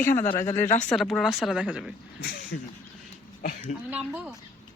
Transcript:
এখানে দাঁড়ায়, তাহলে রাস্তাটা, পুরো রাস্তাটা দেখা যাবে। আমি নামবো।